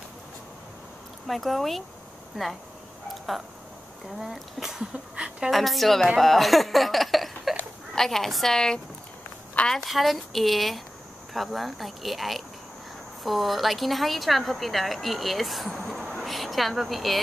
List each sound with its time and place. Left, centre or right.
1.2 s a woman's voice: centre
4.2 s speech: centre
4.9 s a woman's voice: centre
5.5 s a woman's voice: centre
9.8 s a woman's voice: centre